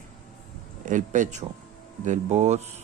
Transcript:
El pecho del boss.